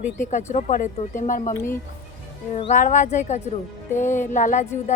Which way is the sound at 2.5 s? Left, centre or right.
Left.